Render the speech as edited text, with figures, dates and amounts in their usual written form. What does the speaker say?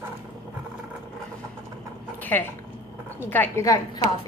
Okay, you got your coffee.